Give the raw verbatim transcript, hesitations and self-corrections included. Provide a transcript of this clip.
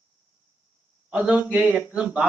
ಅದು ಅವನಿಗೆ ಎಕ್ದಮ್.